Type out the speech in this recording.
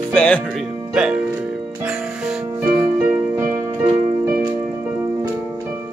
Very, very.